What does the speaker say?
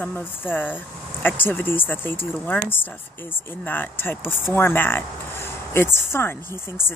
Some of the activities that they do to learn stuff is in that type of format. It's fun. He thinks